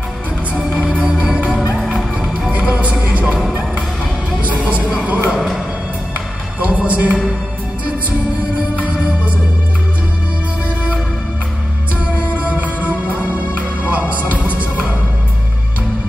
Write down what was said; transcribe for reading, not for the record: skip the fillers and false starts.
Então é o seguinte, ó. Eu sei que você é cantora, então vou fazer. Você. Vamos lá, sabe você agora.